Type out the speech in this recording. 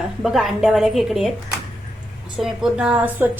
बघा, अंड्यावाल्या खेकडी आहेत. सो मी पूर्ण स्वच्छ.